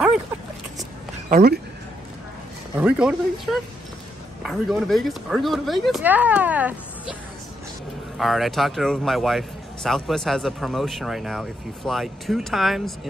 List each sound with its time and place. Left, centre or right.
1.3 s speech: right
2.8 s a man's voice: centre
8.2 s a man's voice: centre